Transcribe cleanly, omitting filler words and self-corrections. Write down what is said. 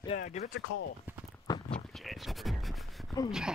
Yeah, give it to Cole. Get your ass over here.